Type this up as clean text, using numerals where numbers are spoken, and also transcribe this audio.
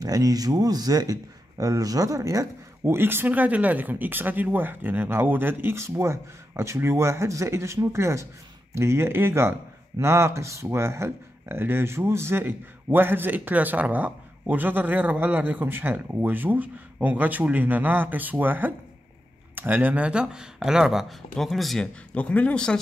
يعني جوج زائد الجذر، ياك؟ و x فين غادي؟ الله يهديكم، x غادي لواحد، يعني نعوض هاد x بواحد، غتولي واحد زائد شنو؟ ثلاثة، اللي هي égal ناقص واحد على جوج زائد واحد زائد ثلاثة أربعة، والجذر ديال ربعة الله يرضيكم شحال هو؟ جوج. donc غتولي هنا ناقص واحد على ماذا؟ على ربعة. donc مزيان. donc ملي وصلت.